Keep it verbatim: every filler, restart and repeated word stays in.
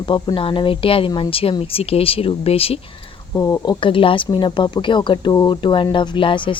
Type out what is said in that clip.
పప్పు నానబెట్టి అది మంచిగా మిక్సీకి వేసి రుబ్బేసి ఓ ఒక గ్లాస్ మినపప్పుకి ఒక two two and half glasses.